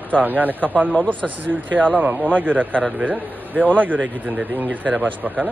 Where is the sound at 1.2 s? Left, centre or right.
Right.